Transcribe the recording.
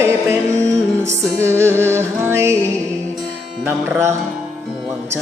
เป็นสื่อให้ นำรักห่วงใจ